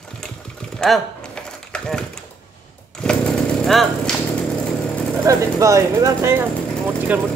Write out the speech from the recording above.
Không? Rất là tuyệt vời, mấy bác thấy không? Chỉ cần một.